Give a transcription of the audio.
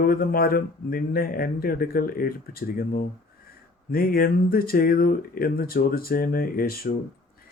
പുരോഹിതന്മാരും നിന്നെ എന്റെ അടുക്കൽ ഏൽപ്പിച്ചിരിക്കുന്നു. നീ എന്ത് ചെയ്തു എന്ന് ചോദിച്ചതിന് യേശു,